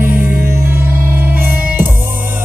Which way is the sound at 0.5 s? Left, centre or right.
Right.